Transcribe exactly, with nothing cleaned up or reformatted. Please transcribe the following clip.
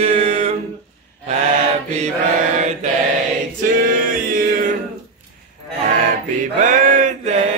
Happy birthday to you. Happy birthday.